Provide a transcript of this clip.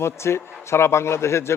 হচ্ছে সারা বাংলাদেশের যে।